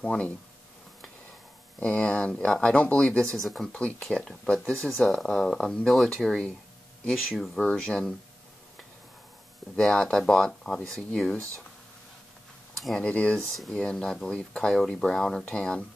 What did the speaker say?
And I don't believe this is a complete kit, but this is a military issue version that I bought, obviously used, and it is in, I believe, coyote brown or tan.